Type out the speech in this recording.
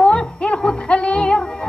Heel goed geleerd.